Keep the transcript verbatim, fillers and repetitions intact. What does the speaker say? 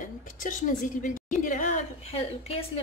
نكثرش من زيت البلدية، ندير عا القياس اللي.